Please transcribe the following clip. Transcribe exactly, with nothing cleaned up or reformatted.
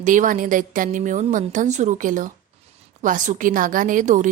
देव आणि दैत्यांनी मिळून मंथन सुरू केलं. वासुकी नागाने दोरी.